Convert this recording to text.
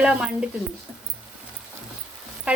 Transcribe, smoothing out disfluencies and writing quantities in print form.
మండుతుంది.